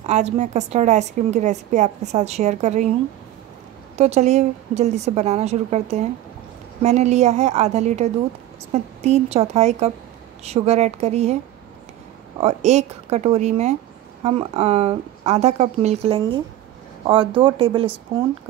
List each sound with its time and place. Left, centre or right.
0.0 s a woman's voice: right
4.0 s a woman's voice: right
12.4 s a woman's voice: right